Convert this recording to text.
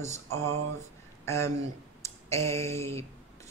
Of a